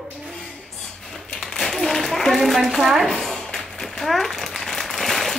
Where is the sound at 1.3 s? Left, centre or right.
Centre.